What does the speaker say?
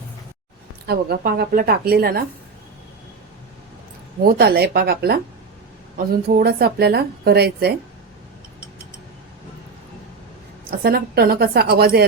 हा बघा, पाक आपला टाकलेला ना, होत आलाय पाक आपला. अजून थोडासा आपल्याला करायचं आहे. असा ना टणक असा आवाज यायला.